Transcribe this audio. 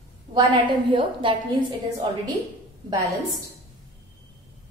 One atom here, that means it is already balanced.